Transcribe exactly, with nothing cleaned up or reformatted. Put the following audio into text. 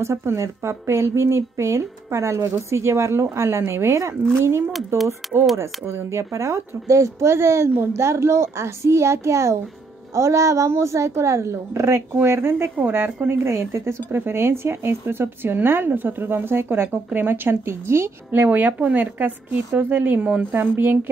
Vamos a poner papel vinipel para luego sí llevarlo a la nevera mínimo dos horas o de un día para otro. Después de desmoldarlo, así ha quedado. Ahora vamos a decorarlo. Recuerden decorar con ingredientes de su preferencia, esto es opcional. Nosotros vamos a decorar con crema chantilly. Le voy a poner casquitos de limón también.